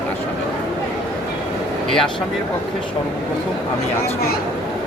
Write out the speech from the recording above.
আসামি। এই আসামির পক্ষে সর্বপ্রথম আমি আজকে।